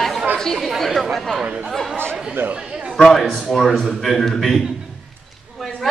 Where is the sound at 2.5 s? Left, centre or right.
Right.